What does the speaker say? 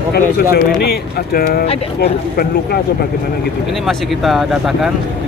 Kalau sejauh ini ada korban luka atau bagaimana gitu? Ini masih kita datakan.